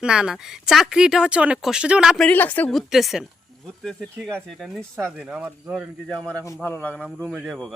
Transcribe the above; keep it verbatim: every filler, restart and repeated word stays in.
না না, চাকরিটা হচ্ছে অনেক কষ্ট। যেমন আপনি রিল্যাক্সে ঘুরতেছেন। ঘুরতেছে ঠিক আছে, এটা নিঃস্বাধীন। আমার ধরেন কি যে আমার এখন ভালো লাগে না, আমি রুমে যাবো।